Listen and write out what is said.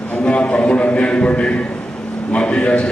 అన్న తమ్ముడు అన్నీ అనుకోండి, మళ్ళీ.